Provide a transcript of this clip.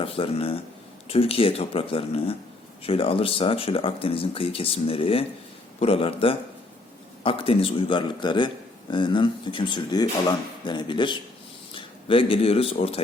Taraflarını, Türkiye topraklarını şöyle alırsak, şöyle Akdeniz'in kıyı kesimleri, buralarda Akdeniz uygarlıklarının hüküm sürdüğü alan denebilir. Ve geliyoruz ortaya.